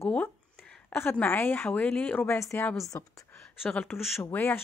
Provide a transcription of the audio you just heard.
جوه. اخد معايا حوالي ربع ساعة بالظبط. شغلت له الشوايه.